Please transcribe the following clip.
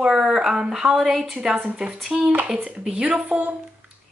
For the holiday 2015. It's beautiful.